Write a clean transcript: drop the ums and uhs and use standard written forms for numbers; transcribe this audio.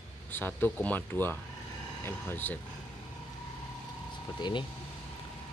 1,2 MHz. Seperti ini.